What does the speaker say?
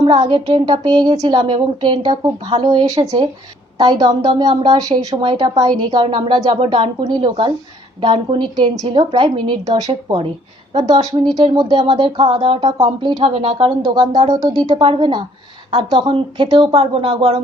আমরা আগের ট্রেনটা পেয়ে গেছিলাম এবং ট্রেনটা খুব ভালো এসেছে, তাই দমদমে আমরা সেই সময়টা পাইনি, কারণ আমরা যাব ডানকুনি লোকাল। ডানকুনির ট্রেন ছিল প্রায় মিনিট 10 পরে। এবার 10 মিনিটের মধ্যে আমাদের খাওয়া দাওয়াটা কমপ্লিট হবে না, কারণ দোকানদারও তো দিতে পারবে না, আর তখন খেতেও পারবো না গরম।